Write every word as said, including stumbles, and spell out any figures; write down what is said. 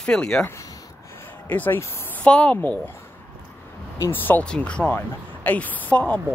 Is a far more insulting crime, a far more